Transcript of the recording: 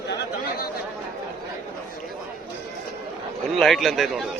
Full ಹೈಟ್ಲ್ ಅಂತ ಐತೆ ನೋಡ್ರಿ.